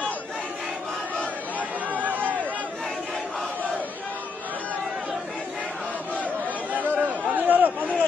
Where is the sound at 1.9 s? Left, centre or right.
Right.